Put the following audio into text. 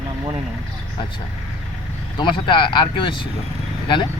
না, মনে নেই। আচ্ছা, তোমার সাথে আর কেউ এসেছিল এখানে?